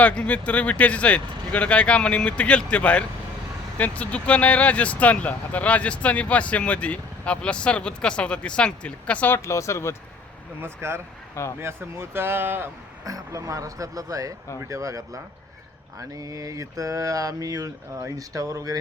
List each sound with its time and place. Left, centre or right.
0.0 s speech: centre
9.3 s speech: left
10.6 s speech: right
13.1 s speech: right